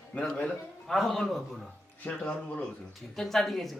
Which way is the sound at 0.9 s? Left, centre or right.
Centre.